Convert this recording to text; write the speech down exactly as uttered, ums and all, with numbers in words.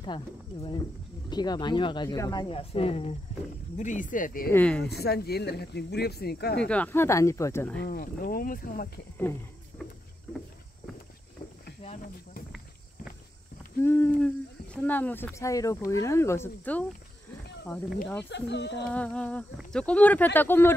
다 이번엔 비가 많이 와가지고. 비가 많이 와서 예. 물이 있어야 돼요. 예. 주산지 옛날에 갔더니 물이 없으니까. 그러니까 하나도 안 이뻤잖아요. 어, 너무 삭막해. 예. 음, 소나무 숲 사이로 보이는 모습도 아름답습니다. 저 꽃무릇 폈다, 꽃무릇.